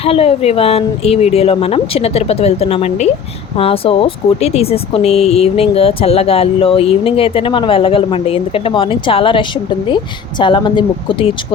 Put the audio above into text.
Hello everyone, ఈ వీడియోలో మనం చిన్న తిరుపతి వెళ్తున్నామండి. సో స్కూటీ తీసేసుకుని ఈవినింగ్ చల్లగాలిలో, ఈవినింగ్ అయితేనే మనం వెళ్ళగలమండి. ఎందుకంటే మార్నింగ్ చాలా రష్ ఉంటుంది. చాలామంది మొక్కు తీర్చుకుని.